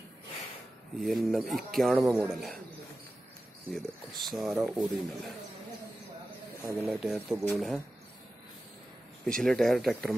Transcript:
ये 91 मॉडल है। ये देखो सारा ओरिजिनल है। अगला टायर तो गोल है, पिछले टायर ट्रैक्टर।